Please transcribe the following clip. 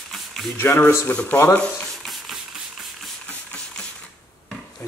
Be generous with the product. And